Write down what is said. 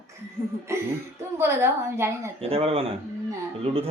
তুমি বলে দাও, আমি জানি না তো। এটা পারবে না? না। লুডো।